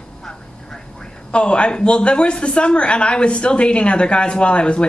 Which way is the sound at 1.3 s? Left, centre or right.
Left.